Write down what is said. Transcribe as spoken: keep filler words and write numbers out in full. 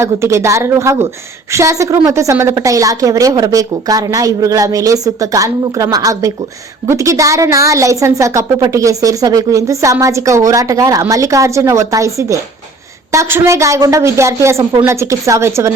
ಗುತ್ತಿಗೆದಾರರು ಹಾಗೂ ಶಾಸಕರು ಮತ್ತು ಸಂಬಂಧಪಟ್ಟ ಇಲಾಖೆಯವರೇ ಹೊರಬೇಕು. ಕಾರಣ ಇವರುಗಳ ಮೇಲೆ ಸೂಕ್ತ ಕಾನೂನು ಕ್ರಮ ಆಗಬೇಕು. ಗುತ್ತಿಗೆದಾರನ ಲೈಸೆನ್ಸ್ ಕಪ್ಪು ಪಟ್ಟಿಗೆ ಸೇರಿಸಬೇಕು ಎಂದು ಸಾಮಾಜಿಕ ಹೋರಾಟಗಾರ ಮಲ್ಲಿಕಾರ್ಜುನ ಒತ್ತಾಯಿಸಿದೆ. ತಕ್ಷಣವೇ ಗಾಯಗೊಂಡ ವಿದ್ಯಾರ್ಥಿಯ ಸಂಪೂರ್ಣ ಚಿಕಿತ್ಸಾ ವೆಚ್ಚವನ್ನು.